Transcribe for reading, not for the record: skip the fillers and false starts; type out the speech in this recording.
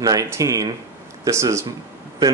19. This has been